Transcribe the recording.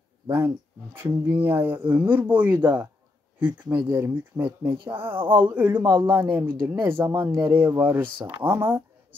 Ben tüm dünyaya ömür boyu da hükmederim, hükmetmek. Ölüm Allah'ın emridir. Ne zaman nereye varırsa. Ama